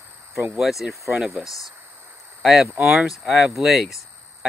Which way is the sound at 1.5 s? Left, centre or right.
Left.